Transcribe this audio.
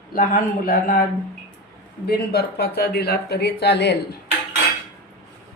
लहान मुलांना बिनबर्फाचा दिला तरी चालेल.